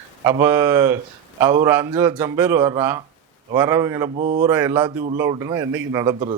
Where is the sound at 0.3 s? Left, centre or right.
Centre.